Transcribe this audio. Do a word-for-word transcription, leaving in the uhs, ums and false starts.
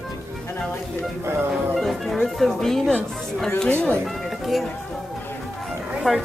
And I like that you The Birth of Venus again. Again. Part.